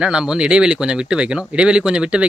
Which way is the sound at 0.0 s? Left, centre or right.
Right.